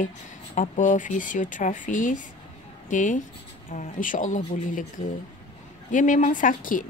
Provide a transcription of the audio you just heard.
Apa, fisioterapis. Okey. InsyaAllah boleh lega. Dia memang sakit.